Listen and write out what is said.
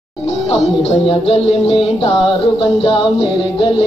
अपनी भैया गले में डार बन जा मेरे गले।